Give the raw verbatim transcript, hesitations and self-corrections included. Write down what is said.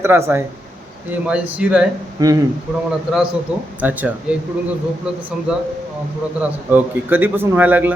त्रास आहे? हे माझी शिर आहे. हम्म, हम्म. थोडा मला त्रास होतो. अच्छा. या इकडून जर झोपलं तर समजा अं, थोडा त्रास होतो. ओके, कधीपासून व्हायला लागला?